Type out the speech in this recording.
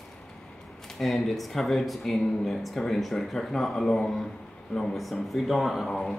And it's covered in shredded coconut along with some food dye. I'll